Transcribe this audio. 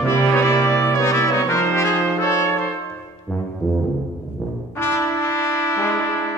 (no speech)